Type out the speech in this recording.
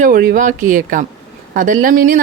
ഒഴിവാക്കിയേക്കാം. അതെല്ലാം ഇനി.